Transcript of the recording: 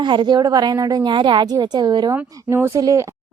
ഹരിതയോട് പറയുന്നുണ്ട്, ഞാൻ രാജിവെച്ച വിവരവും ന്യൂസിൽ.